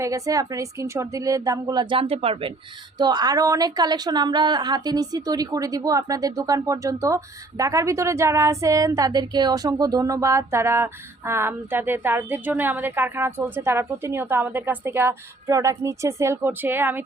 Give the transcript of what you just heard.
গেছে, আপনার স্ক্রিনশট দিলে দামগুলো জানতে পারবেন। তো আরও অনেক কালেকশন আমরা হাতে নিচ্ছি, তৈরি করে দিব আপনাদের দোকান পর্যন্ত। ঢাকার ভিতরে যারা আছেন তাদেরকে অসংখ্য ধন্যবাদ। তারা তাদের জন্য আমাদের কারখানা চলছে, তারা প্রতিনিয়ত আমাদের কাছ থেকে প্রোডাক্ট নিচ্ছে, সেল করছে। আমি।